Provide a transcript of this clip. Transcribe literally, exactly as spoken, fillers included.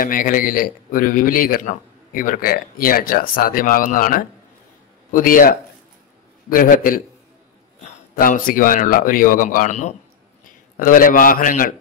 മേഖലയിലെ ഒരു വിപുലീകരണം ഇവർക്ക് ഈ ആഴ്ച സാധ്യമാകുന്നതാണ്. പുതിയ ഗൃഹത്തിൽ താമസിക്കുവാനുള്ള ഒരു യോഗം കാണുന്നു. അതുപോലെ വാഹനങ്ങൾ.